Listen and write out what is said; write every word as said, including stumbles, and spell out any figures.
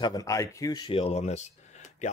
Have an I Q shield on this.